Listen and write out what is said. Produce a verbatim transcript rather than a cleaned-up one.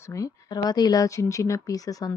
తర్వాత ఇలా చిన్న చిన్న పీసెస్.